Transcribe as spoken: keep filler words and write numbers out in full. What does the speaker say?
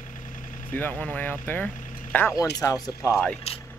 See that one way out there? That one's House of Pie.